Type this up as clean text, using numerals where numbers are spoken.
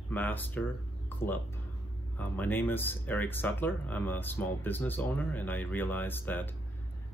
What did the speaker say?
Master Club. My name is Eric Sattler. I'm a small business owner, and I realized that